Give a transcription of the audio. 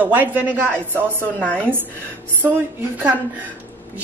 The white vinegar, it's also nice. So you can